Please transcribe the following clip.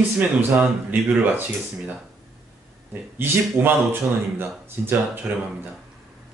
킹스맨 우산 리뷰를 마치겠습니다. 네, 25만 5천원입니다. 진짜 저렴합니다.